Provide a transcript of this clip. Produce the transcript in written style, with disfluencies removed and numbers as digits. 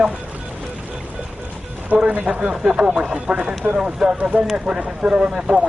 Скорой медицинской помощи, для оказания квалифицированной помощи.